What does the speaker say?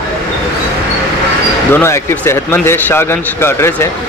दोनों एक्टिव सेहतमंद है। शाहगंज का एड्रेस है।